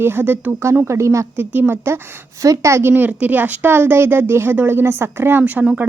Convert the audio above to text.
ದೇಹದ ತೂಕನೂ ಕಡಿಮೆ ಆಗ್ತೈತಿ ಮತ್ತು ಫಿಟ್ ಆಗಿನೂ ಇರ್ತೀರಿ. ಅಷ್ಟೇ ಅಲ್ಲದೆ ಇದು ದೇಹದೊಳಗಿನ ಸಕ್ಕರೆ ಅಂಶನೂ ಕಡಿಮೆ.